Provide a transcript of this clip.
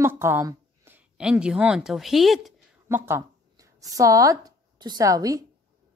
مقام، عندي هون توحيد مقام. صاد تساوي.